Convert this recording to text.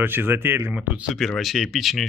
Короче, затеяли мы тут супер вообще эпичную.